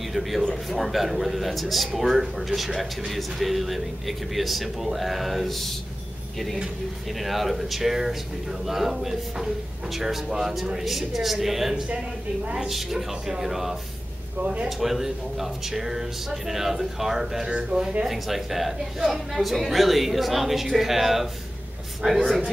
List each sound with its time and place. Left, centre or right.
0.1 s a man's voice: centre
7.1 s a man's voice: centre
14.4 s speech: right
14.8 s speech: centre
17.5 s speech: centre
18.0 s a man's voice: centre